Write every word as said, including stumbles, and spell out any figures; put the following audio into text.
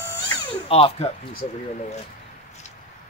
Off-cut piece over here in the way.